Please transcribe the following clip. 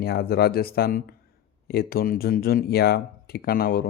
आज राजस्थान येथून झुंझुन या ठिकाणावरून.